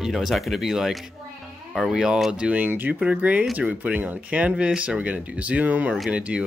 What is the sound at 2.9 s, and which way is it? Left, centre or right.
Speech, right.